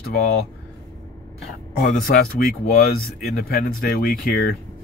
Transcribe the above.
Of all, this last week was Independence Day week here.